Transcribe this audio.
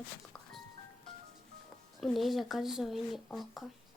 Показую. У неї закат зелені ока.